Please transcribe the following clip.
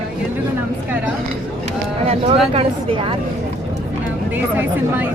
ಎಲ್ರಿಗೂ ನಮಸ್ಕಾರ. ಕಾಣಿಸ್ತಿದೆ ಯಾರು? ನಮ್ಮ ದೇಸಾಯಿ ಸಿನಿಮಾ.